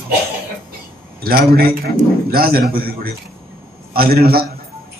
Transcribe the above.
എല്ലാവരുടെയും, എല്ലാ ജനപ്രതിനിധികളുടെയും അതിനുള്ള.